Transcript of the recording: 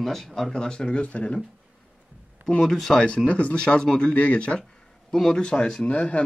Arkadaşlara gösterelim. Bu modül sayesinde hızlı şarj modülü diye geçer. Bu modül sayesinde hem